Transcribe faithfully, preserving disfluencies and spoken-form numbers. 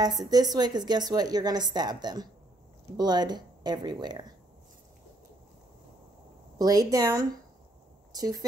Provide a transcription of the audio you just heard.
Pass it this way, 'cause guess what? You're gonna stab them. Blood everywhere. Blade down, two